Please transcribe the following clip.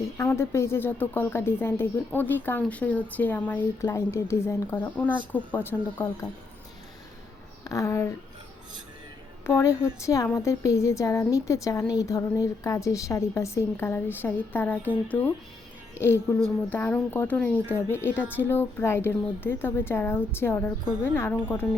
আমাদের পেজে যত কলকা ডিজাইন দেখবেন অধিকাংশই হচ্ছে আমার এই ক্লায়েন্টের ডিজাইন করা, ওনার খুব পছন্দ কলকা। আর পরে হচ্ছে আমাদের পেজে যারা নিতে চান এই ধরনের কাজের শাড়ি বা সেম কালারের শাড়ি, তারা কিন্তু এইগুলোর মধ্যে আড়ং কটনে নিতে হবে। এটা ছিল প্রাইডের মধ্যে, তবে যারা হচ্ছে অর্ডার করবেন আড়ং কটনে।